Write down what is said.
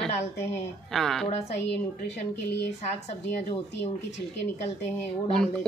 डालते हैं। थोड़ा सा ये न्यूट्रिशन के लिए साग सब्जियां जो होती हैं उनके छिलके निकलते हैं, वो डाल देते।